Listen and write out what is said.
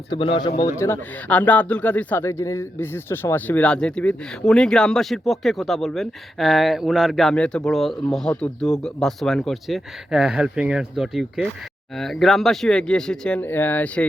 বক্তব্য নেওয়া সম্ভব হচ্ছে না। আমরা আব্দুল কাদের সাদেক, যিনি বিশিষ্ট সমাজসেবী রাজনীতিবিদ, উনি গ্রামবাসীর পক্ষে কথা বলবেন। উনার গ্রামে এত বড় মহৎ উদ্যোগ বাস্তবায়ন করছে helping hands.uk। গ্রামবাসীও এগিয়ে এসেছেন সেই।